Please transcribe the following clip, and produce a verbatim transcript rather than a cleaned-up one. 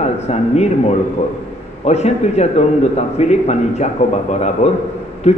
काळजान निर्मळ कर. अशें तुज्या धर्मदुता फिलीप आनी जाकोबा बराबर.